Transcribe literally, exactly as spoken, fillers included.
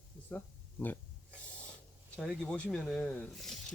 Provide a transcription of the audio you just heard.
됐어? 네. 자, 여기 보시면은.